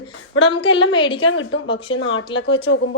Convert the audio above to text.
ഇവിടെ നമുക്ക് എല്ലാം മേടിക്കാൻ കിട്ടും, പക്ഷെ നാട്ടിലൊക്കെ വെച്ച് നോക്കുമ്പോൾ.